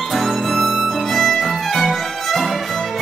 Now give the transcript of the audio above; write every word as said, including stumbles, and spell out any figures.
(no speech)